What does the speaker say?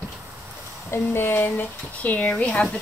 And then here we have the